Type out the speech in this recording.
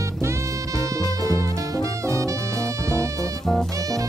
(no speech)